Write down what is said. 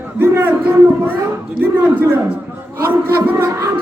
দিনের জন্য পায়া দিনে আনছিলেন। আর কাফেররা।